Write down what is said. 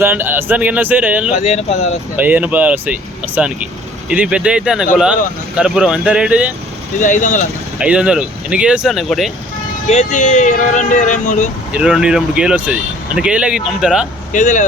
అస్తానికి ఎన్ని వస్తాయి డజన్లు? 15, 16 వస్తాయి. 15, 16 వస్తాయి అస్తానికి. ఇది పెద్ద అయితే అన్న గోలా? కర్పూరం. ఎంత రేటు ఇది? ఇది 500 అన్న. 500. ఎన్ని కేజీలు వస్తుంది అన్న ఒకటి? కేజీ 22, 23. 22, 23 కేజీలు వస్తుంది. అంటే కేజీలకి అమ్ముతారా? కేజీలు.